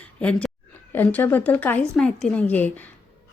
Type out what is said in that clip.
यांच्याबद्दल काहीच माहिती नाही आहे.